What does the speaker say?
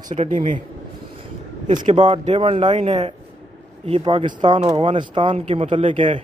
Study में। इसके बाद डेवन लाइन है, ये पाकिस्तान और अफ़गानिस्तान के मुतल्लिक है।